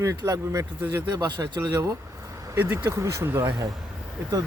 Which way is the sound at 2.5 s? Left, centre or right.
Right.